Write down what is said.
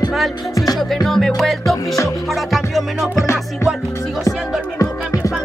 Mal, soy yo que no me he vuelto pillo. Ahora cambio menos por más igual. Sigo siendo el mismo, cambio el pan.